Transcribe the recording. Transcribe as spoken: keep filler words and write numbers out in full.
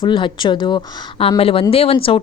Full ಹಚ್ಚೋದು. ಆಮೇಲೆ ಒಂದೇ ಒಂದು ಸೌಟು.